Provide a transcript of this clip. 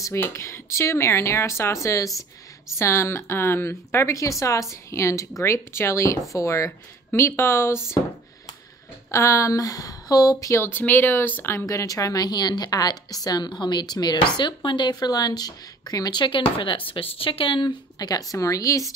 This week, 2 marinara sauces, some barbecue sauce, and grape jelly for meatballs. Whole peeled tomatoes. I'm going to try my hand at some homemade tomato soup one day for lunch. Cream of chicken for that Swiss chicken. I got some more yeast.